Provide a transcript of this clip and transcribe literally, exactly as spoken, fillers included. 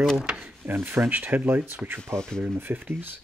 And French headlights, which were popular in the fifties.